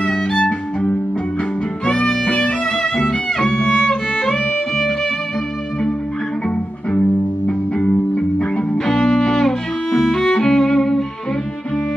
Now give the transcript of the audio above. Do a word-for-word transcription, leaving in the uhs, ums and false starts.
(no speech)